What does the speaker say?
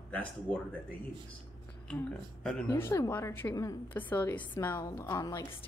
That's the water that they use. Okay. I didn't know. Usually water treatment facilities smelled on like